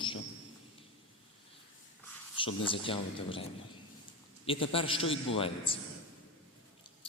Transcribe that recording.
Щоб не затягувати время. І тепер що відбувається?